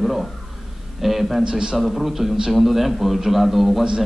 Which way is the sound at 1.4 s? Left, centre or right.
Right.